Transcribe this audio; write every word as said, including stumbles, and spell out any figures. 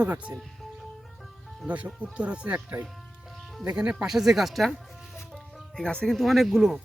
কাটছেন? দর্শক, উত্তর হচ্ছে একটাই। দেখেন, পাশে যে গাছটা, এই গাছে কিন্তু অনেকগুলো।